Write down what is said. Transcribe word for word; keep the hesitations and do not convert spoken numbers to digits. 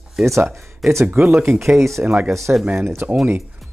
It's a it's a good looking case, and like I said, man, it's only